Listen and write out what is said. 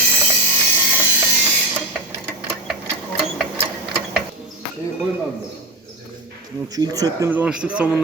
Şeyi koymadılar. Şu ilk söktüğümüz 13'lük somun.